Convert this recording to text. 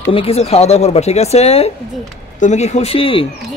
তুমি কিছু খাওয়া দাওয়া করবা, ঠিক আছে? জি। তুমি কি খুশি? জি।